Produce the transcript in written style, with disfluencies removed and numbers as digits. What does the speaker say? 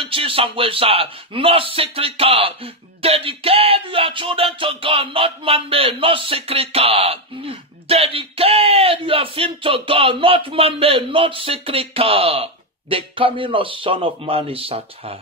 Witches and wizards, not cyclical. Dedicate your children to God, not man-made, not cyclical. Dedicate your film to God, not man-made, not cyclical. The coming of Son of Man is at hand.